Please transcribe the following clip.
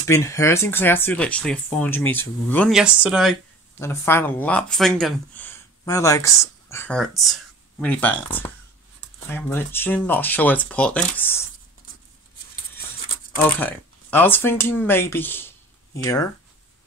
Been hurting because I had to do literally a 400-meter run yesterday and a final lap thing, and my legs hurt really bad. I'm literally not sure where to put this. Okay, I was thinking maybe here.